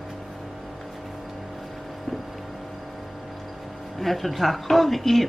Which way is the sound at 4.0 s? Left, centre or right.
Centre.